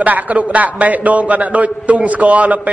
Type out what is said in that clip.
ក្ដាក់ក្ដុកក្ដាក់បេះដូងគាត់ណាដូចទូងស្គរនៅពេល។